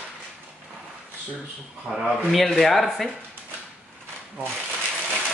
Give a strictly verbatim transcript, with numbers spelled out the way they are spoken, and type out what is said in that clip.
Jarabe. Miel de arce. Oh.